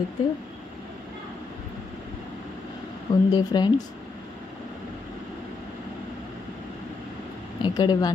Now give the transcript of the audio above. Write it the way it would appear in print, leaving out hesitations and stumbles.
అయితే ఉంది ఫ్రెండ్స్. ఇక్కడ.